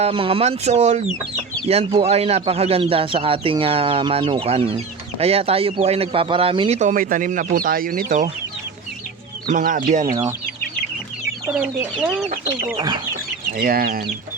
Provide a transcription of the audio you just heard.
Mga months old, yan po ay napakaganda sa ating manukan. Kaya tayo po ay nagpaparami nito, may tanim na po tayo nito. Mga abyan, ano? Pero hindi na tubo. Ayan.